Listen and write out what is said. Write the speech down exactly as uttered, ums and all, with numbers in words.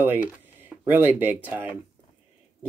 Really, really big time.